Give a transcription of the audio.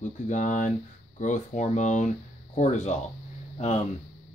Glucagon, growth hormone, cortisol.